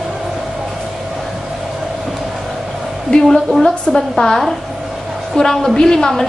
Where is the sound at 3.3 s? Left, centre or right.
Centre.